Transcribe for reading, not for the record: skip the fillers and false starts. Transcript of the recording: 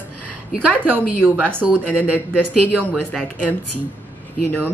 You can't tell me you oversold and then the stadium was like empty, you know.